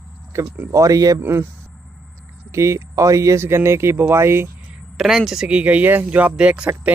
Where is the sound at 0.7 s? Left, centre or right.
Right.